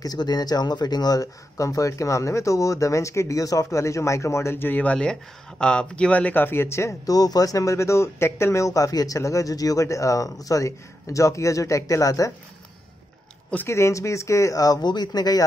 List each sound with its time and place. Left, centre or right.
0.0 s speech: left
7.2 s speech: left
13.7 s speech: left